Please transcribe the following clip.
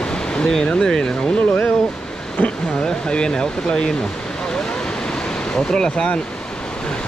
¿Dónde viene? ¿Dónde viene? Aún no lo veo. A ver, ahí viene, otro clavellino. Otro alazán.